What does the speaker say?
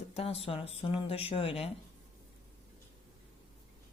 Sonra sonunda şöyle.